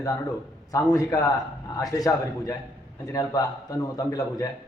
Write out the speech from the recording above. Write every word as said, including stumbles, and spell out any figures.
ಸನ್ನಿಧಾನಡು ಸಾಮೂಹಿಕ ಆಶ್ಲೇಷಾಬಲಿ ಪೂಜೆ, ಅಂಚನೆ ಅಲ್ಪ ತನು ತಂಬಿಲ ಪೂಜೆ.